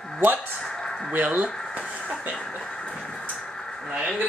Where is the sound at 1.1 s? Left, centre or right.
Right.